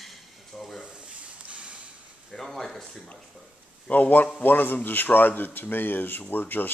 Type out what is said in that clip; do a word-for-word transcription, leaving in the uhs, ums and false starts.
That's all we are. They don't like us too much, but too bad. Well, one, one of them described it to me as we're just.